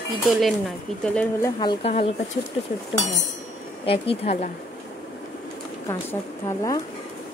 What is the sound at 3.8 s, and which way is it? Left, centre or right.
Speech, left.